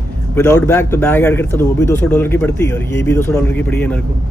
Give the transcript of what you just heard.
Without bag तो bag add करता तो वो भी $200 की पड़ती और ये भी $200 की पड़ी है मेरे को।